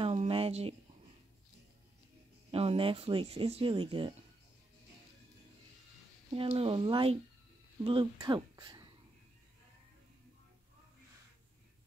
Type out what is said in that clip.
On Magic on Netflix. It's really good. Got a little light blue coat.